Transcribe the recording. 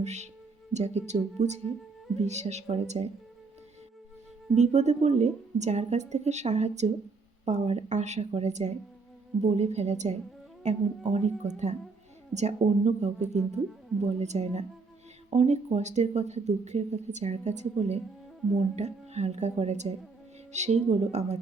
যাকে চোখ বুজে বিশ্বাস করা যায়, বিপদে পড়লে যার কাছ থেকে সাহায্য পাওয়ার আশা করা যায়, বলে ফেলা যায় এমন অনেক কথা যা অন্য কাউকে কিন্তু বলা যায় না। অনেক কষ্টের কথা, দুঃখের কথা যার কাছে বলে মনটা হালকা করা যায়, সেই হলো আমাদের।